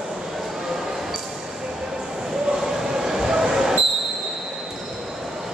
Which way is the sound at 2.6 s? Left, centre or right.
Centre.